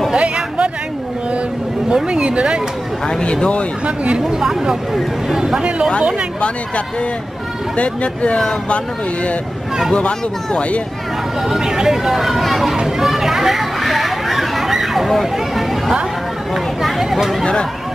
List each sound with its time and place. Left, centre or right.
0.1 s a sound: right
2.0 s speech: right
3.1 s speech: left
3.8 s speech: right
5.3 s speech: right
7.7 s speech: left
11.4 s speech: centre
13.2 s a sound: centre
16.8 s speech: centre